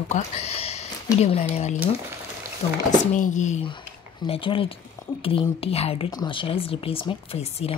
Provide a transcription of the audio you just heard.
का वीडियो बनाने वाली हूँ। तो इसमें ये natural green tea hydrate moisturise replacement face serum.